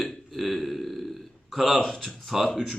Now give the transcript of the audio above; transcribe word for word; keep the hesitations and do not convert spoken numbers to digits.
E, karar çıktı saat üç.